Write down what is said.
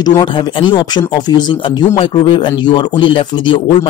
You do not have any option of using a new microwave and you are only left with your old